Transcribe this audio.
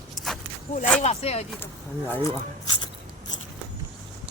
ફૂલ આવ્યા છે હજી તો. આવ્યા.